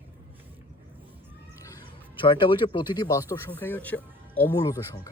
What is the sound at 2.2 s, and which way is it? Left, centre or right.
Speech, left.